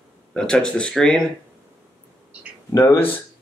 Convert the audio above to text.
Now touch the screen, nose.